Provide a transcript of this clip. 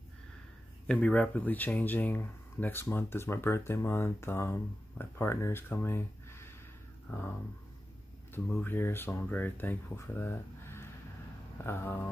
Gonna be rapidly changing. Next month is my birthday month. My partner is coming to move here, so I'm very thankful for that.